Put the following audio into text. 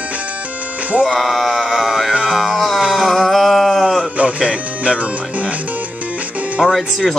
Okay, never mind that. Alright, seriously.